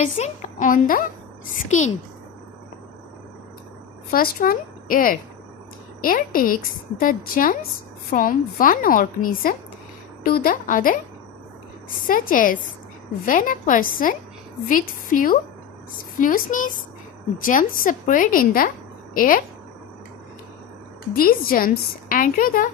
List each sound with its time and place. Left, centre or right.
0.2 s speech: left
4.1 s speech: left
12.1 s speech: left
21.1 s speech: left